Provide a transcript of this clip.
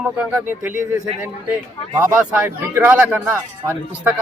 ముఖంగా నేను తెలియజేసేది ఏంటంటే బాబాసాహెబ్ విగ్రహాల కన్నా వారి పుస్తకాలు.